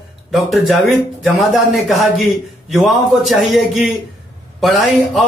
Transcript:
Doctor Javed जमादार ने कहा कि युवाओं को चाहिए कि पढ़ाई।